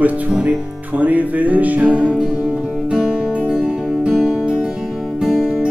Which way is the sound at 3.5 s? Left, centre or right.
Centre.